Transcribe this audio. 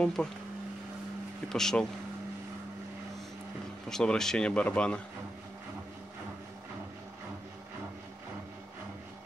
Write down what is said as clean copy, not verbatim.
Помпа. И пошло вращение барабана.